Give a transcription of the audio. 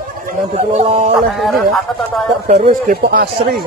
Yang dikelola oleh ini ya, Pokdarwis Depok Asri.